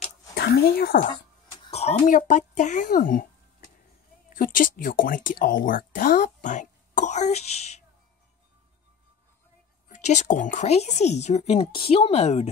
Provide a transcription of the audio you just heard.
Come here. Calm your butt down. You're going to get all worked up. My gosh. You're just going crazy. You're in kill mode.